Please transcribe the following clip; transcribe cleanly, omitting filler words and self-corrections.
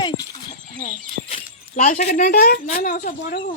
হ্যাঁ। লাল শাকের ডাঁটা? না না, ওসব বড় হোক।